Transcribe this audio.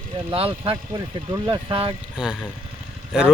লাল শাক করেছে, ডোল্লা শাক। হ্যাঁ হ্যাঁ।